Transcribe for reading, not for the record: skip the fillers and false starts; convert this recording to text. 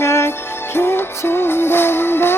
ไงคิดถึงกันบ้าง